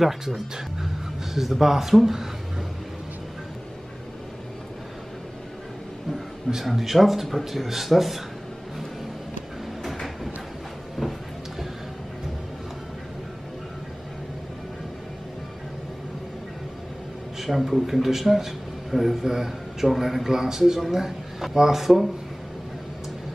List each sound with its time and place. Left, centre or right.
0.0 s speech: centre
1.3 s speech: centre
6.6 s speech: centre
11.0 s a sound: centre
17.5 s a man's voice: centre